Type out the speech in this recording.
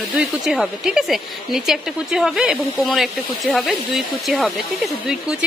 দুই কুচি হবে, ঠিক আছে? নিচে একটা কুচি হবে এবং কোমরে একটা কুচি হবে, দুই কুচি হবে, ঠিক আছে? দুই কুচি।